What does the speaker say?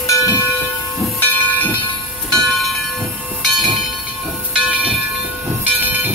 (no speech)